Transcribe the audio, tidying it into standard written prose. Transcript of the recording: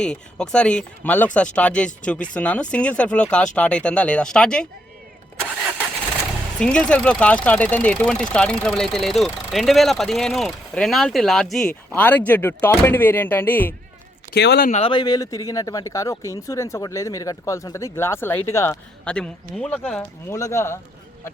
ఒకసారి మళ్ళీ ఒకసారి స్టార్ట్ చేసి చూపిస్తున్నాను. సింగిల్ సెల్ఫ్లో కార్ స్టార్ట్ అవుతుందా లేదా? స్టార్ట్ చేయి. సింగిల్ సెల్ఫ్లో కార్ స్టార్ట్ అవుతుంది. ఎటువంటి స్టార్టింగ్ ట్రబుల్ అయితే లేదు. 2015 Renault Lodgy RXZ top end variant అండి. కేవలం 40,000 తిరిగినటువంటి కారు. ఒక ఇన్సూరెన్స్ ఒకటి లేదు, మీరు కట్టుకోవాల్సి ఉంటుంది. గ్లాస్ లైట్గా అది మూలగా మూలగా.